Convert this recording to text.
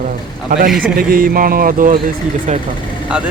അത് അനീഷിന്റെ ഗെയിമാണോ അതോ അത് സീരിയസ് ആയിട്ടാണോ? അത്.